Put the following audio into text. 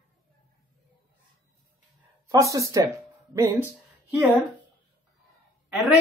First step means here array.